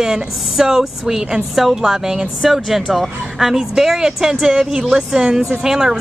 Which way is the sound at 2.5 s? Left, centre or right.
Centre.